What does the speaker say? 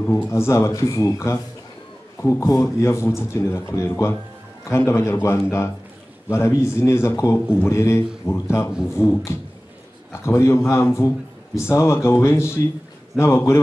Azaba akivuka, kuko iyo avutse akenera kurerwa, kandi Abanyarwanda barabizi neza ko uburere buruta ubuvuke, akaba ariyo mpamvu bisaba abagabo benshi n'abagore.